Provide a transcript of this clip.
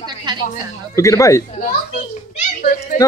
Go get a bite. No.